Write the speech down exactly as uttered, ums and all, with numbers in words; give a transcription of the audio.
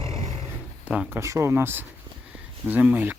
Так, а що у нас земелька?